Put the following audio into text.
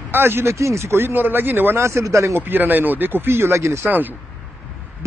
Aji le King, si ko yiɗnooɗo Lagine, wonaa Cellou Dalein o piiranayno de, ko fii yo Lagine change.